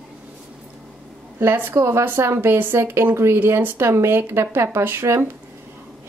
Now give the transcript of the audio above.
Let's go over some basic ingredients to make the pepper shrimp.